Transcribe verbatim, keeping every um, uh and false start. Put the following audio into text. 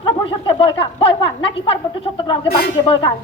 পরিষদকে ভয় ভয় পান নাকি পার্বত্য চট্টগ্রামকে বাসীকে ভয় খান?